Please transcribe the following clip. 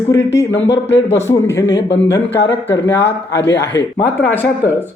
Security number plate बसवून घेणे बंधनकारक करण्यात आले आहे. मात्र अशातच.